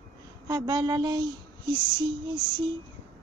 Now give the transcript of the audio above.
È bella lei? Eh sì, eh sì.